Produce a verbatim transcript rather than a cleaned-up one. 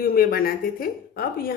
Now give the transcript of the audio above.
में बनाते थे। अब यहाँ।